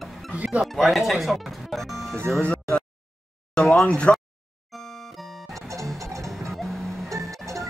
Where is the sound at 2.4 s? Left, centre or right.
Centre.